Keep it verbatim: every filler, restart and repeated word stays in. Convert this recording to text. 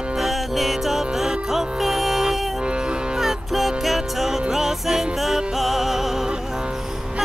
The lid of the coffin and look at old Roz in the bowl.